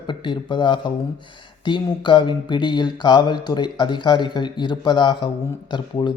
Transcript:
இருப்பதாகவும் திமுகவின் பிடியில் காவல்துறை அதிகாரிகள் இருப்பதாகவும் தற்பொழுது.